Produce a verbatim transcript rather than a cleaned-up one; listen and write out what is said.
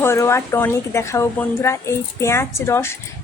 ঘরোয়া টনিক দেখাবো বন্ধুরা। এই পেঁয়াজ রস।